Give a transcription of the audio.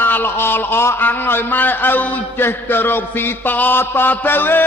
ល្អល្អអាំងឲ្យម៉ែឪចេះទៅរកស៊ីតតទៅ។